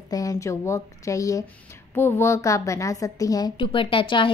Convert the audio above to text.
हैं, जो वर्क चाहिए वो वर्क आप बना सकती हैं। दुपट्टा चाहे।